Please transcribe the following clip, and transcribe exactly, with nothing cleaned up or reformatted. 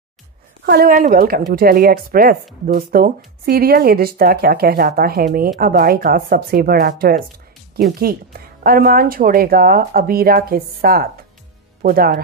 Hello and welcome to Telly Express. दोस्तों, serial ये रिश्ता क्या कहलाता है में अब आएगा सबसे बड़ा ट्विस्ट, क्योंकि अरमान छोड़ेगा अबीरा के साथ पोदार।